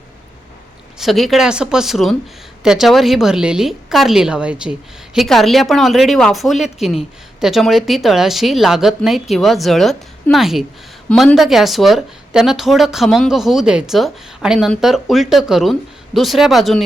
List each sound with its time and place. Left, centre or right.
0.9 s speech: centre